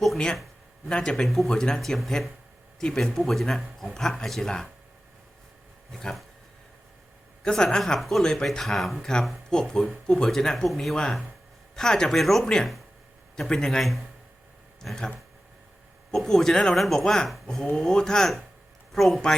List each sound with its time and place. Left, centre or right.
0.9 s speech: centre
1.2 s speech: centre
5.9 s speech: centre
7.4 s speech: centre
16.1 s speech: centre